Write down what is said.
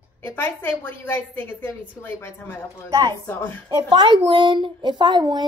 If I say, what do you guys think? It's going to be too late by the time I upload Guys, this. So. If I win.